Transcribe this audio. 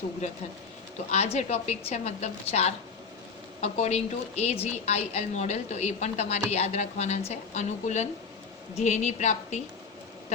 સુગ્રથન. તો આ જે ટોપિક છે, મતલબ ચાર according to AGIL model, તો એ પણ તમારે યાદ રાખવાના છે. અનુકૂલન, ધ્યેયની પ્રાપ્તિ.